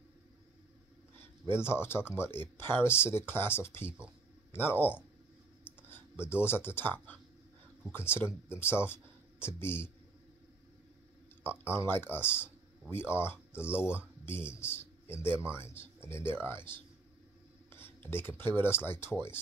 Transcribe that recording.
We're talking about a parasitic class of people. Not all, but those at the top who consider themselves to be unlike us. We are the lower beings in their minds and in their eyes. And they can play with us like toys.